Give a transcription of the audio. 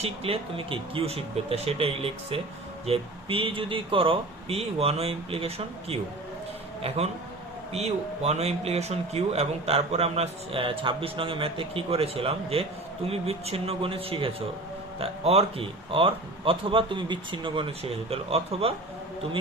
শিখলে তুমি কি কিউ শিখবে। তা সেটাই লিখছে যে পি যদি করো, P one way implication Q. এখন P one way implication Q এবং তারপরে আমরা 26 নংয়ে ম্যাথে কি করেছিলাম যে তুমি বিচ্ছিন্ন গণিত শিখেছো, তা অর কি, অর অথবা তুমি বিচ্ছিন্ন গণিত শিখেছো, তাহলে অথবা তুমি।